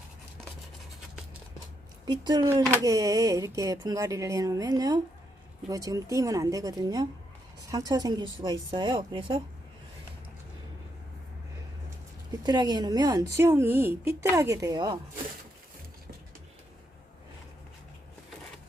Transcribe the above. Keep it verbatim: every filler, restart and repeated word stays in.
삐뚤하게 이렇게 분갈이를 해 놓으면요, 이거 지금 띄면 안 되거든요. 상처 생길 수가 있어요. 그래서 삐뚤하게 해놓으면 수형이 삐뚤하게 돼요.